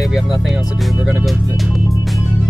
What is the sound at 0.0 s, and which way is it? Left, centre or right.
Music, centre.